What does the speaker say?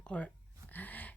Or.